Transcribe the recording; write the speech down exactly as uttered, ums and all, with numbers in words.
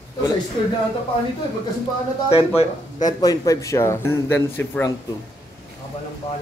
Ito, sa square na ata pa nito eh. Magkasimpaan na tayo. ten point five siya. And then si Frank two. Haba ng.